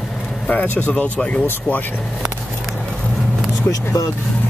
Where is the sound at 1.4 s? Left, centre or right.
Left.